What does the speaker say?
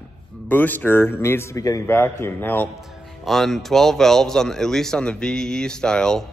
Booster needs to be getting vacuum. Now, on 12 valves, on at least on the VE style,